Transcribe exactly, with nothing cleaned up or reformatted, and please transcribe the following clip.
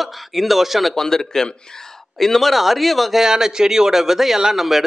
இந்த வருஷம் எனக்கு வந்திருக்கு. இந்த மாதிரி அரிய வகையான செடியோட விதையெல்லாம் நம்ம எடுத்து.